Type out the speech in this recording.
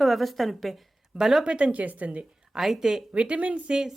వ్యవస్థను బలోపేతం చేస్తుంది. అయితే విటమిన్ సి.